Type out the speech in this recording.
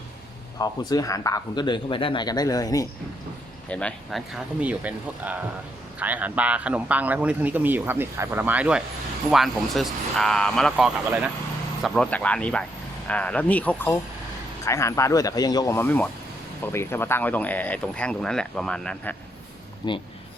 พอคุณซื้ออาหารปลาคุณก็เดินเข้าไปด้านในกันได้เลยนี่ เห็นไหมร้านค้าก็มีอยู่เป็นพวก ขายอาหารปลาขนมปังอะไรพวกนี้ทั้งนี้ก็มีอยู่ครับนี่ขายผลไม้ด้วย เมื่อวานผมซื้อ มะละกอกับอะไรนะสับปะรดจากร้านนี้ไป แล้วนี่เขา ขายอาหารปลาด้วยแต่เขายังยกออกมาไม่หมด ปกติจะมาตั้งไว้ตรงแอร์ตรงแท่งตรงนั้นแหละประมาณนั้นฮะ นี่